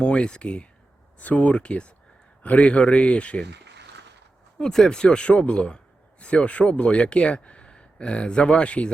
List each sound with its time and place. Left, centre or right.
0.0 s a man's voice: left
1.2 s a man's voice: left
4.6 s a man's voice: centre